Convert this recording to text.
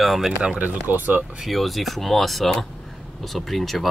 Am venit, am crezut că o să fie o zi frumoasă, o să prind ceva.